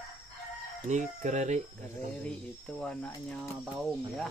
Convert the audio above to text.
Ini kereri. Kereri itu anaknya baung ya.